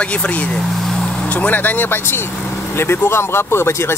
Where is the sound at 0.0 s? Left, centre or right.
Centre.